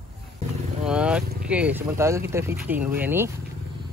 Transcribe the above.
Okey, sementara kita fitting dulu yang ni.